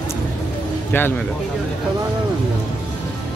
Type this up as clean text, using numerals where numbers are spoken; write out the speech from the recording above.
Gelmedi.